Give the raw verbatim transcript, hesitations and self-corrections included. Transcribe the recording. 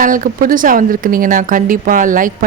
சேனலுக்கு புதுசாக வந்திருக்கிறீங்கன்னா கண்டிப்பாக லைக்.